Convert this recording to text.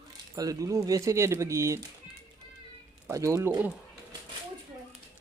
Kalau dulu biasa dia ada bagi Pak Jolok tu.